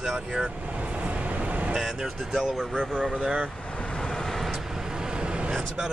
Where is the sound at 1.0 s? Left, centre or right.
Right.